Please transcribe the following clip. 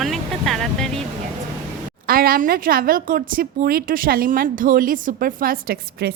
অনেকটা তাড়াতাড়ি দিয়েছে। আর আমরা ট্রাভেল করছি Puri to Shalimar Dhauli superfast express.